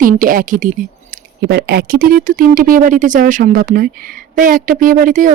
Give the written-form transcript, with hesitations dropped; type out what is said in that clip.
তিনটে একই দিনে। এবার একই দিনে তো তিনটে বিয়ে বাড়িতে যাওয়া সম্ভব নয়, তাই একটা বিয়ে বাড়িতেই।